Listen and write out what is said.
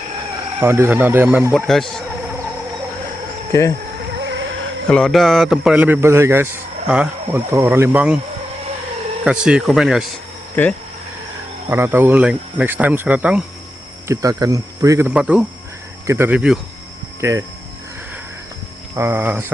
Di sana ada yang main boat, guys. Okey. Kalau ada tempat yang lebih baik, guys, untuk orang Limbang, kasih komen, guys. Okey. Mana tahu next time saya datang, kita akan pergi ke tempat tu, kita review. Okey.